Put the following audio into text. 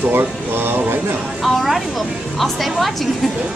Start right now. Alrighty, well, I'll stay watching.